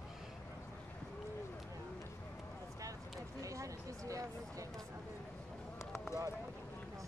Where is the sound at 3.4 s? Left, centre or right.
Right.